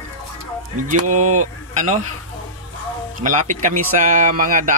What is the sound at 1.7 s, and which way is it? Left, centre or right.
Speech, centre.